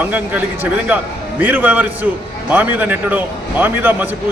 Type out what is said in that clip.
భంగం కలిగించే విధంగా మీరు వ్యవహరిస్తూ మా మీద నెట్టడం, మా మీద మసిపూ.